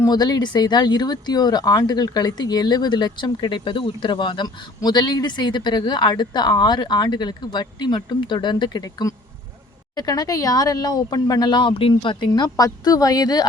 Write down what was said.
முதலீடு செய்தால் 21 ஆண்டுகள் கழித்து 70 லட்சம் கிடைப்பது உத்தரவாதம். முதலீடு செய்த பிறகு அடுத்த 6 ஆண்டுகளுக்கு வட்டி மட்டும் தொடர்ந்து கிடைக்கும். இந்த கணக்கை யாரெல்லாம் ஓப்பன் பண்ணலாம் அப்படின்னு பார்த்தீங்கன்னா, 10 வயது.